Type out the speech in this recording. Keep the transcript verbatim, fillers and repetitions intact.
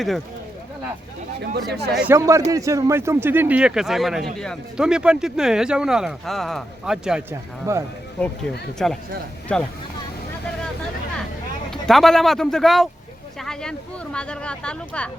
इथं? शंभर दीडशे म्हणजे तुमची दिंडी एकच आहे म्हणायची. तुम्ही पण तिथनं ह्याच्याहून आला? हा हा. अच्छा अच्छा, बर, ओके ओके, चला चला. थांबा थांबा, तुमचं गाव? शहाजहानपूर, माजलगाव तालुका.